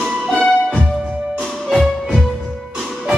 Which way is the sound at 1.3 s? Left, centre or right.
Centre.